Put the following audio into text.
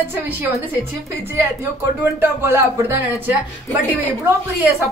நினைச்ச விஷயம் வந்து செச்சிம் விஜய் எதையோ கொண்டு வந்துட்டான் போல அப்படிதான் நினைச்சேன். பட் இவன் இவ்வளோ பெரிய